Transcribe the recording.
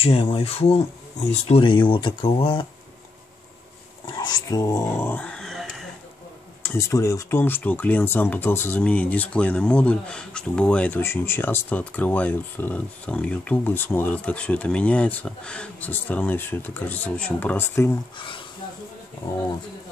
Включаем iPhone. История его такова, что история в том, что клиент сам пытался заменить дисплейный модуль, что бывает очень часто. Открывают там YouTube и смотрят, как все это меняется. Со стороны все это кажется очень простым. Вот.